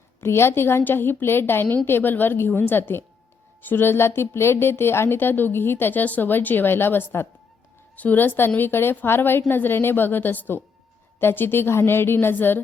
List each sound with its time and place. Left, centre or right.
0.2 s a woman's voice: left